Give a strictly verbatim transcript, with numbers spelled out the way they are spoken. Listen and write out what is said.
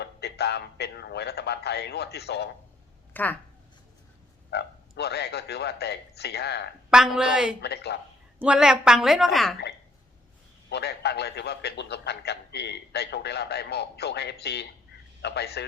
ติดตามเป็นหวยรัฐบาลไทยงวดที่สอง ค่ะ ครับงวดแรกก็คือว่าแตกสี่ห้า ปังเลย ไม่ได้กลับ งวดแรกปังเลยเนาะค่ะ งวดแรกปังเลยถือว่าเป็นบุญสัมพันธ์กันที่ได้โชคได้ลาภได้มอบโชคให้ FC เอาไปซื้อ